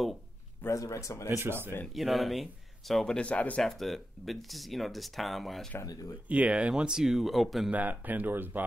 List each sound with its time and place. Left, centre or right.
0.7 s speech: left
1.3 s speech: right
2.0 s speech: centre
3.2 s speech: centre
3.6 s speech: centre
6.2 s speech: centre
7.7 s speech: right